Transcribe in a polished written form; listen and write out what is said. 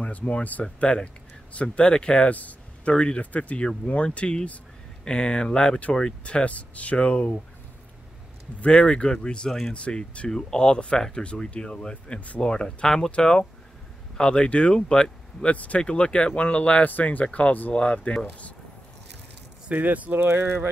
Is more in synthetic. Synthetic has 30 to 50 year warranties, and laboratory tests show very good resiliency to all the factors we deal with in Florida. Time will tell how they do, but let's take a look at one of the last things that causes a lot of damage. See this little area right